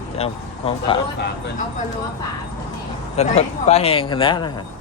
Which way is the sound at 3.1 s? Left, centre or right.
Centre.